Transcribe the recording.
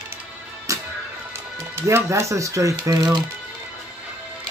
Yep, that's a straight fail.